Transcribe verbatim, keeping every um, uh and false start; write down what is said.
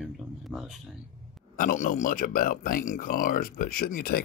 On the Mustang. I don't know much about painting cars, but shouldn't you take